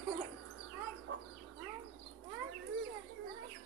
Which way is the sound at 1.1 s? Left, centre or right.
Right.